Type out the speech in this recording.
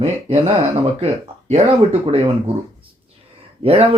ஏன்னா நமக்கு ஏழாம் வீட்டுக்குடையவன் குரு. ஏழாம்.